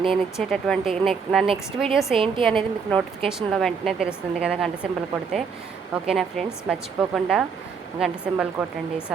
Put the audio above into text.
నేను ఇచ్చేటటువంటి నా నెక్స్ట్ వీడియోస్ ఏంటి అనేది మీకు నోటిఫికేషన్లో వెంటనే తెలుస్తుంది కదా గంట సింబల్ కొడితే. ఓకేనా ఫ్రెండ్స్, మర్చిపోకుండా గంట సింబల్ కొట్టండి.